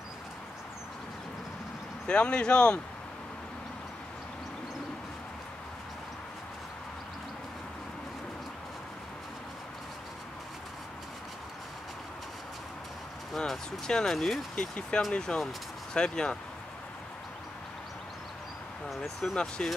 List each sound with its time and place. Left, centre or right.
2.0 s speech: centre
13.4 s speech: centre
14.5 s speech: centre
19.2 s speech: centre